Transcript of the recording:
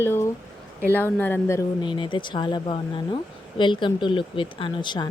Hello, ఎలా ఉన్నారు అందరూ? నేనైతే చాలా బాగున్నాను. Welcome to look with Anu channel.